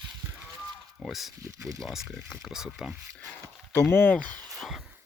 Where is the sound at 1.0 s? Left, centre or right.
Centre.